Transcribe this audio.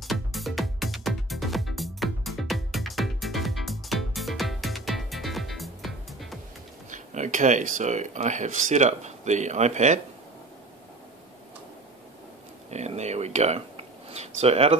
Okay, so I have set up the iPad, and there we go. So out of